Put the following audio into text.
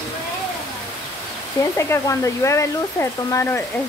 Fíjense que cuando llueve luce tomar